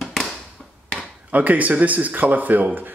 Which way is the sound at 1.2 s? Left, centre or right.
Right.